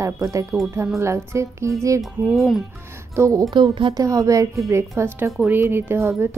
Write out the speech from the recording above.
তারপর তাকে উঠানো লাগছে। কি যে ঘুম, তো ওকে উঠাতে হবে আর কি, ব্রেকফাস্টটা করিয়ে নিতে হবে। তো।